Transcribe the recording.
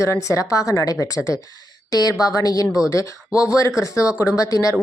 சிறப்பாக நடைபெற்றது. தேர் பவனியின் போது ஒவ்வொரு கிறிஸ்துவ குடும்பத்தினர்.